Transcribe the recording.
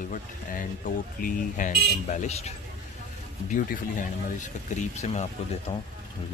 And totally hand embellished, beautifully hand embellished. का करीब से मैं आपको देता हूँ।